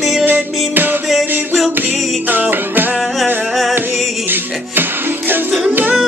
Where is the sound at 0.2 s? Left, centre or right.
Right.